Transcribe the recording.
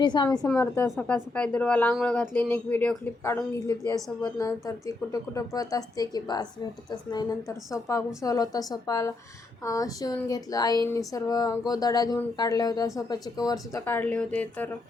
श्री स्वामी समर्थ. सकाळ सकाळी दुर्वाला आंघोळ घातली आणि एक व्हिडिओ क्लिप काढून घेतली तिच्यासोबत. नंतर ती कुठे कुठं पळत असते की बास, भेटतच नाही. नंतर सोफा घुसवला होता, सोफाला शिवून घेतलं आईंनी. सर्व गोदड्या धुवून काढल्या होत्या, सोफाचे कवरसुद्धा काढले होते. तर.